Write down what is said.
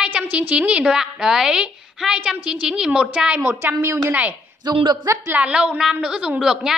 299.000 thôi ạ. Đấy, 299.000 một chai 100 ml như này. Dùng được rất là lâu, nam nữ dùng được nhá.